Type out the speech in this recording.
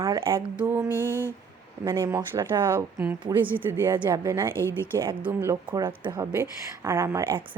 আর একদমই মানে মশলাটা পুড়ে যেতে দেওয়া যাবে না, এই দিকে একদম লক্ষ্য রাখতে হবে। আর আমার এক